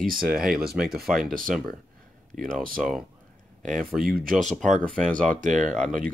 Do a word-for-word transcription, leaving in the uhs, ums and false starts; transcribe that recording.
He said, hey, let's make the fight in December. You know, so, and for you Joseph Parker fans out there, I know you